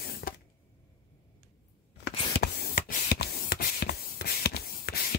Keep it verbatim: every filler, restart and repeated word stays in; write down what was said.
(no speech)